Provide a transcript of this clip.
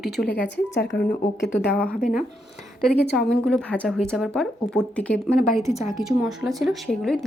চলে গেছে, যার কারণে ওকে তো দেওয়া হবে না। তো এদিকে চাউমিনগুলো ভাজা হয়ে যাওয়ার পর ওপর দিকে মানে বাড়িতে যা কিছু মশলা ছিল সেগুলোই।